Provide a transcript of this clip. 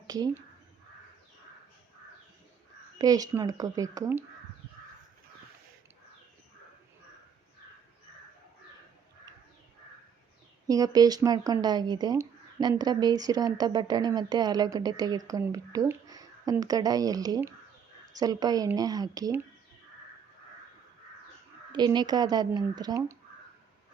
ಹಾಕಿ paste ಮಾಡ್ಕೋಬೇಕು. ಈಗ paste ಮಾಡ್ಕೊಂಡಾಗಿದೆ. ನಂತರ ಬೇಯಿಸಿರುವಂಥ ಬಟಾಣಿ ಮತ್ತು ಆಲೂಗಡ್ಡೆ ತೆಗೆದುಕೊಂಡ್ಬಿಟ್ಟು ಒಂದು ಕಡಾಯಿಯಲ್ಲಿ ಸ್ವಲ್ಪ ಎಣ್ಣೆ ಹಾಕಿ, ಎಣ್ಣೆ ಕಾದಾದ ನಂತರ.